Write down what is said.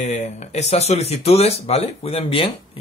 esas solicitudes, ¿vale? Cuiden bien.